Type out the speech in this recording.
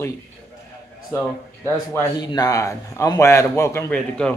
So that's why he nodded. I'm wide awake. I'm ready to go.